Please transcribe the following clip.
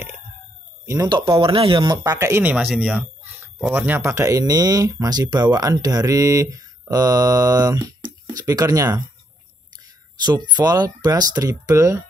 Ini untuk powernya ya pakai ini Mas ini ya. Powernya pakai ini, masih bawaan dari speakernya. Subvolt, bass, treble.